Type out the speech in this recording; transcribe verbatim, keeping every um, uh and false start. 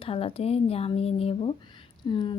থালাতে নামিয়ে নেব।